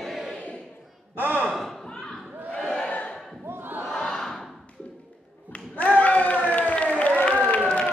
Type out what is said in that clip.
Un.